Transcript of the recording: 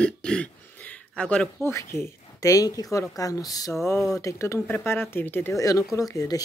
Agora, por quê? Tem que colocar no sol, tem todo um preparativo, entendeu? Eu não coloquei, eu deixei.